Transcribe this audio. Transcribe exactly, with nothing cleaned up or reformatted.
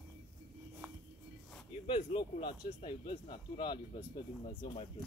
Iubesc locul acesta, iubesc natura, îl iubesc pe Dumnezeu mai presus.